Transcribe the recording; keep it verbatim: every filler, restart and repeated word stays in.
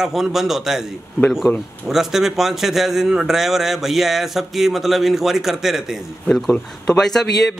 Phone बंद होता है जी। बिल्कुल। रास्ते में पाँच छः छः दिन ड्राइवर है, भैया है, सबकी मतलब इंक्वायरी करते रहते हैं जी। बिल्कुल। तो भाई साहब ये।